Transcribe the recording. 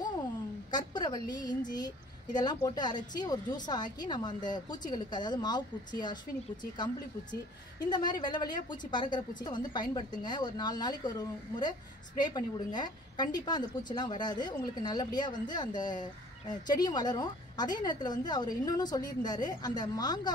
கற்பூரவள்ளி, இஞ்சி இதெல்லாம் போட்டு அரைச்சி ஒரு ஜூஸாக ஆக்கி நம்ம அந்த பூச்சிகளுக்கு, அதாவது மாவு பூச்சி, அஸ்வினி பூச்சி, கம்பளி பூச்சி, இந்த மாதிரி வெள்ளை வெள்ளையாக பூச்சி பறக்கிற பூச்சி வந்து பயன்படுத்துங்க. ஒரு 4 நாளைக்கு ஒரு முறை ஸ்ப்ரே பண்ணி விடுங்க. கண்டிப்பாக அந்த பூச்சிலாம் வராது. உங்களுக்கு நல்லபடியாக வந்து அந்த செடியும் வளரும். அதே நேரத்தில் வந்து அவர் இன்னொன்று சொல்லியிருந்தார், அந்த மாங்காய்.